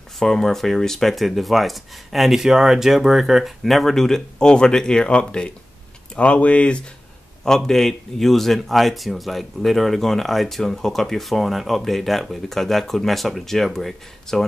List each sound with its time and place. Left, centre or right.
0.2 s a man's voice: centre; by 6.8 s left
7.4 s a man's voice: centre